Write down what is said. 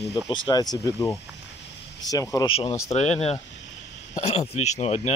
Не допускайте беду. Всем хорошего настроения, отличного дня.